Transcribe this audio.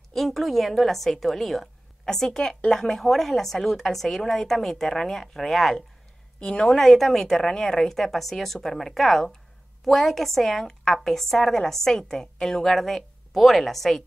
incluyendo el aceite de oliva. Así que las mejoras en la salud al seguir una dieta mediterránea real y no una dieta mediterránea de revista de pasillo de supermercado, puede que sean a pesar del aceite en lugar de por el aceite.